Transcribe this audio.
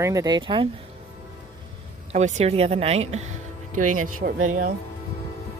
During the daytime. I was here the other night doing a short video.